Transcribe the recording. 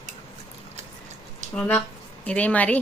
அவ்வளோதான். இதே மாதிரி.